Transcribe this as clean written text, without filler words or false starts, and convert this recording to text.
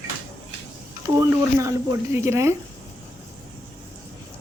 பூண்டு ஒரு 4 போட்டிருக்கிறேன்.